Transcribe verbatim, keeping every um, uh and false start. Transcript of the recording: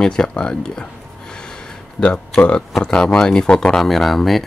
Siapa aja. Dapat pertama ini foto rame-rame.